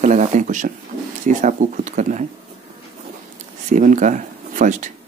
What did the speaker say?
लगाते हैं क्वेश्चन, शेष आपको खुद करना है। 7 का फर्स्ट।